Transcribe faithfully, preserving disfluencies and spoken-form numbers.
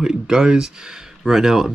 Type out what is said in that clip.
It goes. Right now I'm